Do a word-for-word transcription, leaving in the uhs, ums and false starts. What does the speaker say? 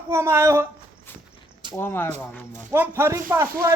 ઓમ આવ્યો. ઓમ આવ્યો વાળો. ઓમ ફરી પાછું.